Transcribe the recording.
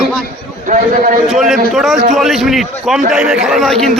Total 44 minute, কম টাইমে খেলা নয় কিন্তু।